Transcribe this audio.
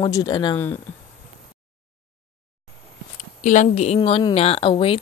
Jud anang ilang giingon nga a way.